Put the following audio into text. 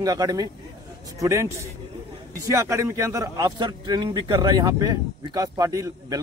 Academy students इसी academy के अंदर अफसर ट्रेनिंग भी कर रहा है यहाँ पे विकास पाटिल।